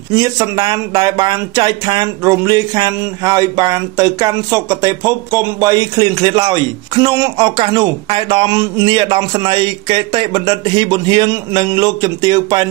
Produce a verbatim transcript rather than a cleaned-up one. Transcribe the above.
ញាតិសន្តានដែលបានចែកឋានរំលាយខណ្ឌហើយបានទៅកាន់សុគតិភពកុំបីឃ្លៀងឃ្លាតឡើយ។ ក្នុងឱកាសនោះ ឯកឧត្តមនាយឧត្តមសេនីយ៍កេតិបណ្ឌិតហ៊ីប៊ុនហៀង និងលោកជំទាវប៉ែន